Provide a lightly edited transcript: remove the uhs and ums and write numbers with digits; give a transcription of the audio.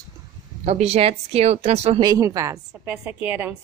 Objetos que eu transformei em vaso. Essa peça aqui era um